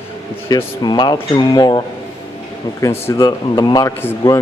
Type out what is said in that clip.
It has mildly more. You can see the mark is going.